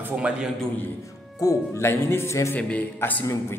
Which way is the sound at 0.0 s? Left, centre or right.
Centre.